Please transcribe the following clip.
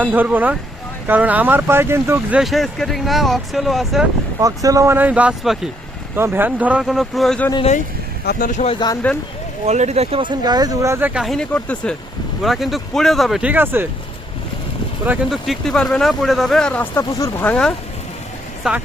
ধরবো না, কারণ আমার পায়ে কিন্তু যে সে স্কেটিং না, অক্সেলো আছে, অক্সেলো মানে আমি বাস পাখি, তো ভ্যান ধরার কোনো প্রয়োজনই নেই, আপনারা সবাই জানবেন। অলরেডি দেখতে পাচ্ছেন গাইজ, ওরা যে কাহিনী করতেছে, ওরা কিন্তু পড়ে যাবে, ঠিক আছে, ওরা কিন্তু টিকতে পারবে না, পড়ে যাবে। আর রাস্তা প্রচুর ভাঙা, চাকা।